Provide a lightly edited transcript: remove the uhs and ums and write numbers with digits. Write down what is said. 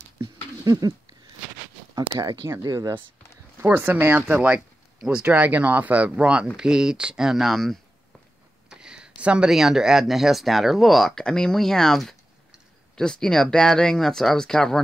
Okay, I can't do this. Poor Samantha, like, was dragging off a rotten peach, and somebody under Edna hissed at her. Look, I mean, we have just, you know, bedding. That's what I was covering.